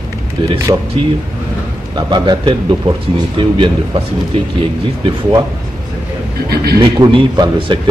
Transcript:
De ressortir la bagatelle d'opportunités ou bien de facilités qui existent des fois méconnues par le secteur.